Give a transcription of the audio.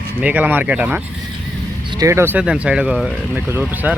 మేకల మార్కెట్ అన్న. స్టేట్ వస్తే దాని సైడ్ మీకు చూపిస్తా.